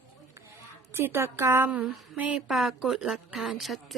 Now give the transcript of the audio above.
จิตรกรรมไม่ปรากฏหลักฐานชัดเจ